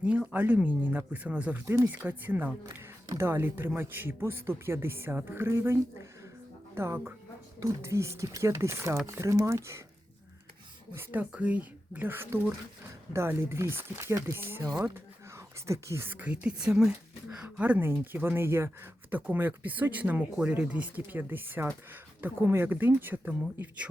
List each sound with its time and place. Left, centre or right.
0.0 s speech: centre
1.6 s a woman's voice: right
1.9 s a woman's voice: right
10.9 s a woman's voice: right
14.6 s speech: right
14.9 s whispering: right
16.0 s speech: right
17.4 s a woman's voice: centre
19.3 s speech: right